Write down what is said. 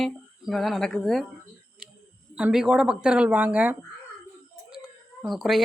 இங்கே தான் நடக்குது. நம்பிக்கையோட பக்தர்கள் வாங்க. உங்கள் குறைய.